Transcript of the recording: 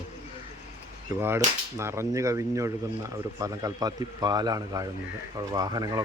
ഒരുപാട് നിറഞ്ഞു കവിഞ്ഞൊഴുകുന്ന ഒരു പാലം, കൽപ്പാത്തി പാലാണ് കാണുന്നത്. അവിടെ വാഹനങ്ങളൊക്കെ.